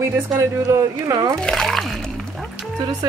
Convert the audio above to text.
We just gonna do the, you know, do the same.